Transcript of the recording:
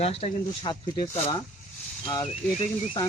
গাছটা কিন্তু 7 ফিটের চারা, আর এটা কিন্তু।